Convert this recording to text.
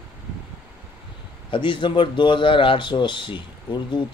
हदीस नंबर 2880, उर्दू।